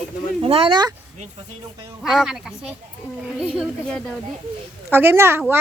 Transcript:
Wala na? Vince, pasilong kayo. Wala nga na kasi. Okay na.